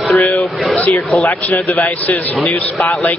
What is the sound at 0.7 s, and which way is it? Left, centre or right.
Speech, left.